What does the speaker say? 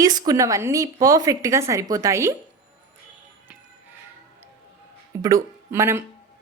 తీసుకున్నవన్నీ పర్ఫెక్ట్గా సరిపోతాయి. ఇప్పుడు మనం